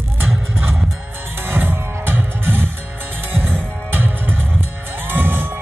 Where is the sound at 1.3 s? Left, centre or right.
Right.